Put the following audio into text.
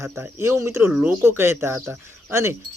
હતા એવું મિત્રો લોકો કહેતા હતા. અને